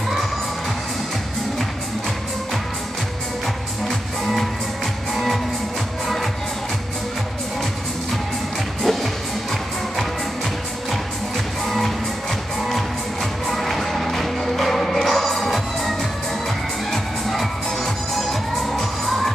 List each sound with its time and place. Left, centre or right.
4.2 s music: centre
8.8 s music: centre
11.6 s music: centre
13.5 s music: centre
16.9 s music: centre